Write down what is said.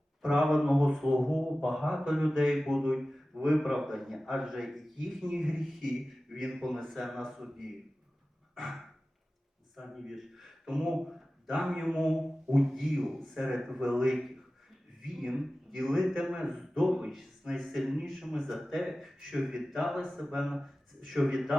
Праведного слугу багато людей будуть виправдані, адже їхні гріхи він понесе на собі. Останній вірш. Тому дам йому уділ серед великих. Він ділитиме здобич з найсильнішими за те, що віддали себе.